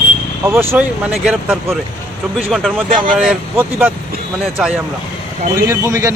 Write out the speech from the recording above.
অবশ্যই মানে গ্রেপ্তার করে 24 ঘন্টার মধ্যে আমরা এর প্রতিবাদ মানে চাই আমরা। পুলিশের ভূমিকা।